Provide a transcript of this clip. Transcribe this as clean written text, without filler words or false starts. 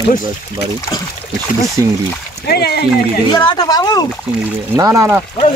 বাড়ি শুধু চিংড়ি, চিংড়ি রে, চিংড়ি রে। না না না।